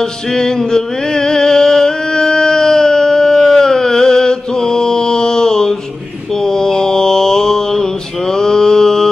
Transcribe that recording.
Συγκρίτως των.